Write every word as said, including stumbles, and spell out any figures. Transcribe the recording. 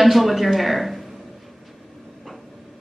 Gentle with your hair.